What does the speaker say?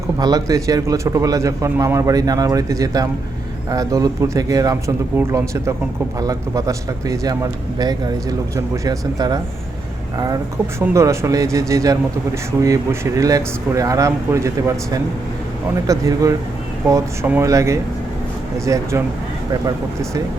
খুব ভালো লাগতো এই চেয়ারগুলো। ছোটোবেলায় যখন মামার বাড়ি নানার বাড়িতে যেতাম দৌলতপুর থেকে রামচন্দ্রপুর লঞ্চে, তখন খুব ভালো লাগতো, বাতাস লাগতো। এই যে আমার ব্যাগ আর এই যে লোকজন বসে আছেন তারা, আর খুব সুন্দর আসলে এই যে যে যার মতো করে শুয়ে বসে রিল্যাক্স করে আরাম করে যেতে পারছেন। অনেকটা দীর্ঘ পথ, সময় লাগে। এই যে একজন পেপার পড়তেছে।